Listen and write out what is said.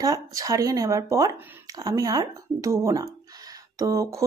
ছাড়িয়ে নেবার পর আমি আর ধোবো না। তো।